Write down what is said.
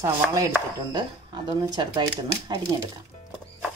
സവാള എടുത്തിട്ടുണ്ട്, അതൊന്ന് ചെറുതായിട്ടൊന്ന് അരിഞ്ഞെടുക്കാം.